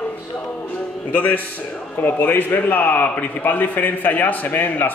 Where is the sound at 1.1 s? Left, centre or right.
Left.